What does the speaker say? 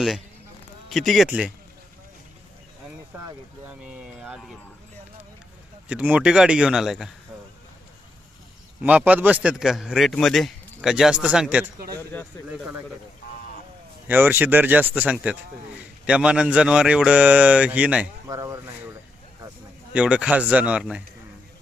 किती घेतले? आम्ही सहा घेतले, आम्ही आठ घेतले. किती मोठी गाडी घेऊन आलाय का? हो. मापात बसतात का रेटमध्ये, का जास्त सांगतात? लय कडक आहे. यावर्षी दर जास्त सांगतात, त्या मानानं जनावर एवढं ही नाही. बरोबर नाही, एवढं खास नाही. एवढं खास जनावर नाही.